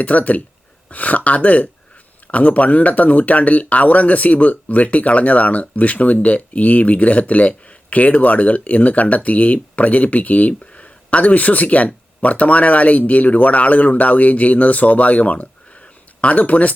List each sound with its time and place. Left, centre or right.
0.0 s speech: left